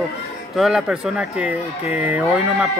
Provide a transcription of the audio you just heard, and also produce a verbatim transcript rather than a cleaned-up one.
Toda la persona que, que hoy no me apoyó.